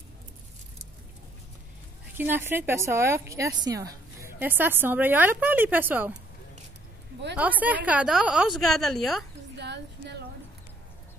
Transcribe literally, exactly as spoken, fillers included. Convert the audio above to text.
Aqui na frente, pessoal, é assim, ó. Essa sombra. E olha pra ali, pessoal. Olha o cercado, ó, ó os gados ali, ó. Os gados, Nelore.